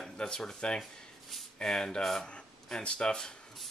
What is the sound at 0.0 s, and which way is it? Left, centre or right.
Speech, centre.